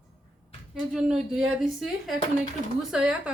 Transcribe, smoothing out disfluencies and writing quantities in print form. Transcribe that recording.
এই জন্যই ধুইয়া দিছি। এখন একটু গুছাইয়া।